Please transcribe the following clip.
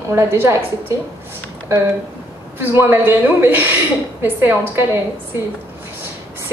On l'a déjà accepté, plus ou moins malgré nous, mais c'est en tout cas c'est.